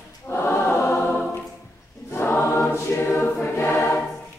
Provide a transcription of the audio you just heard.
Oh, don't you forget.